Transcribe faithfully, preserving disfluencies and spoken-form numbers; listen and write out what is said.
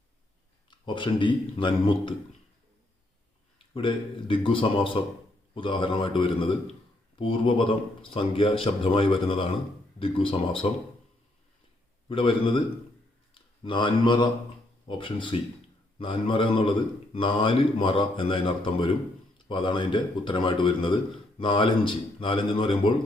Option D നന്മുത്ത്. ഇവിടെ ദ്വിഗു സമാസം ഉദാഹരണമായിട്ട് വരുന്നത് പൂർവപദം സംഖ്യാശബ്ദമായി വരുന്നതാണ് ദ്വിഗു സമാസം. ഇവിടെ വരുന്നത് നാൻമറ, ഓപ്ഷൻ സി. നാൻമറ എന്നുള്ളത് നാല് മറ എന്നതിനർത്ഥം വരും. അപ്പോൾ അതാണ് അതിന്റെ ഉത്തരമായിട്ട് വരുന്നത്. നാലഞ്ച്, നാലഞ്ച് എന്ന് പറയുമ്പോൾ.